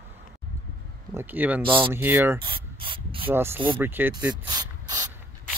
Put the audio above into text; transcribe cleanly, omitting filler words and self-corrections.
Like even down here, just lubricate it.